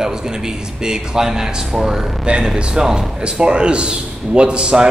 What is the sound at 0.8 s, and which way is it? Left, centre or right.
A man's voice, centre.